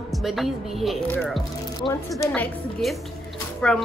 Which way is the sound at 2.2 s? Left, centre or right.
Centre.